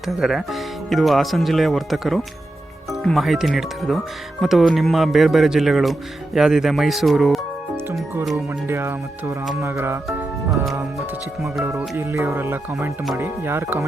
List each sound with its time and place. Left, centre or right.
0.2 s speech: centre
8.6 s speech: right
11.9 s speech: right